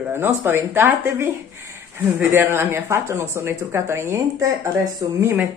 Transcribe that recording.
Allora, non spaventatevi vedere la mia faccia, non sono né truccata né niente. Adesso mi metto